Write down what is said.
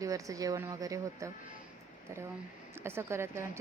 चुलीवरचं जेवण वगैरे होतं. तर असं करत करत आमची.